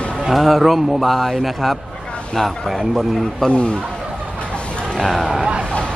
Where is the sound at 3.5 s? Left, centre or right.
Left.